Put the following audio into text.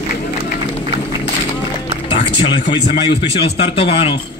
Tak Čelechovice mají úspěšně odstartováno.